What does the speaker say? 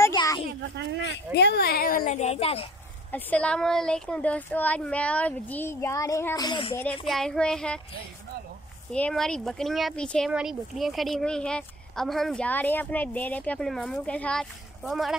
क्या ही। अस्सलाम वालेकुम दोस्तों, आज मैं और जी जा रहे हैं अपने डेरे पे आए हुए हैं। ये हमारी बकरियां, पीछे हमारी बकरियां खड़ी हुई हैं। अब हम जा रहे हैं अपने डेरे पे अपने मामू के साथ। वो हमारा।